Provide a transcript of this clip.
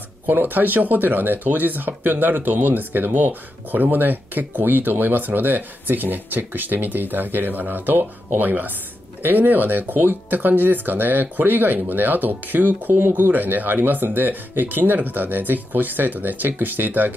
この対象ホテルはね、当日発表になると思うんですけども、これもね、結構いいと思いますので、ぜひね、チェックしてみていただければなと思います。ANA はね、こういった感じですかね。これ以外にもね、あと9項目ぐらいね、ありますんで、気になる方はね、ぜひ公式サイトね、チェックしていただけ